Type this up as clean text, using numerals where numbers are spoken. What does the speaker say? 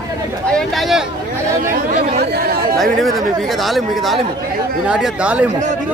Live නෙමෙයි දැන් මේක දාලෙමු, මේක දාලෙමු. විනාඩියක් දාලෙමු.